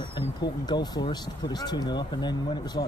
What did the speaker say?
An important goal for us to put us 2-0 up, and then when it was like